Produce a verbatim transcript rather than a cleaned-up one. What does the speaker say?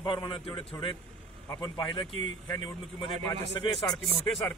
आभार माना तेवढे थोडे. आपण पाहिलं की ह्या निवडणुकीमध्ये माझे सगळे सारथी, मोठे सारथी.